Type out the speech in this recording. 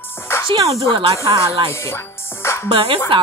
She don't do it like how I like it. But it's all